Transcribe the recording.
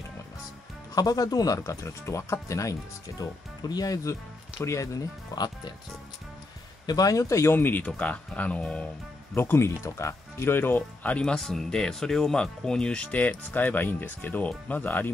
と思います。幅がどうなるかっていうのはちょっと分かってないんですけど、とりあえずね、こうあったやつを。で、場合によっては4ミリとか、6ミリとか、いろいろありますんで、それをまあ購入して使えばいいんですけど、まずあり